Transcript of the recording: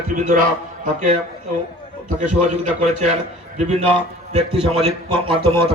নেতৃবৃন্দরা তাকে সহযোগিতা করেছেন। বিভিন্ন ব্যক্তি সামাজিক মাধ্যমে।